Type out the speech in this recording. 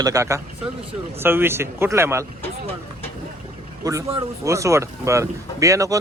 काका? 2600 रुपये. 2600. कुठला आहे माल? कुठला? उसवड. बर, बियाणं कोण?